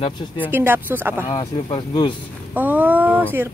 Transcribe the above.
Scindapsus dia. Scindapsus apa? Ah, Silver Blues. Oh,